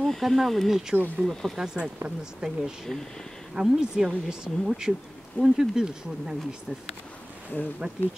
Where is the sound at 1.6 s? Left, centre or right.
Centre.